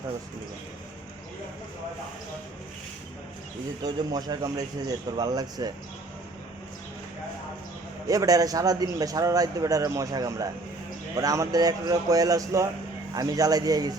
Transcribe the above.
এই যে তোর যে মশা কামড়াইছে যে তোর ভালো লাগছে? এ বেটারা সারাদিন সারা রাত তো বেটারা মশা কামড়ায়। পরে আমাদের একটা কয়েল আসলো, আমি জ্বালাই দিয়ে গেছি।